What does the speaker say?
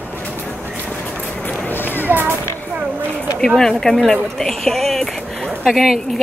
People are gonna look at me like, what the heck? Okay, you